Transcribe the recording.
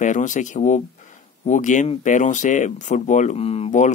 पैरों से वो गेम पैरों से फुटबॉल बॉल।